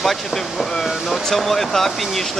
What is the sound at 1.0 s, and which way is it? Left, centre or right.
Speech, centre.